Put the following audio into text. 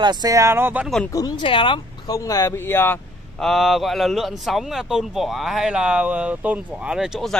Là xe nó vẫn còn cứng xe lắm, không hề bị gọi là lượn sóng, tôn vỏ hay là tôn vỏ đây chỗ dày.